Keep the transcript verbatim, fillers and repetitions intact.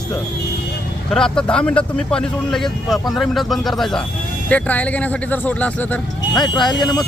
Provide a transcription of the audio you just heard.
खरं आता दहा मिनिटात तुम्ही पाणी सोडून लगेच पंधरा मिनिटात बंद करतायचा. ते ट्रायल घेण्यासाठी जर सोडलं असलं तर? नाही, ट्रायल घेणं मग.